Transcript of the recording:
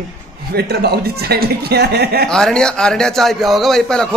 Waiter बाबूजी चाय लेके आए हैं। आरण्या चाय पियाओगा भाई पहला।